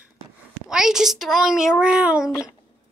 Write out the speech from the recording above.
Why are you just throwing me around?